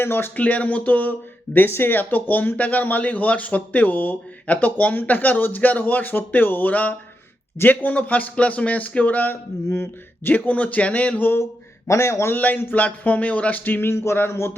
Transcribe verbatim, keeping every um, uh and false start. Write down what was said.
অস্ট্রেলিয়ার মতো দেশে এত কম টাকার মালিক হওয়ার সত্ত্বেও, এত কম টাকা রোজগার হওয়ার সত্ত্বেও ওরা যে কোনো ফার্স্ট ক্লাস ম্যাচকে ওরা যে কোনো চ্যানেল হোক, মানে অনলাইন প্ল্যাটফর্মে ওরা স্ট্রিমিং করার মতো।